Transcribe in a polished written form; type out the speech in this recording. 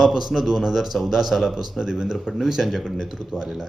2014 सालापासून देवेंद्र फडणवीस यांच्याकडे नेतृत्व आलेलं आहे.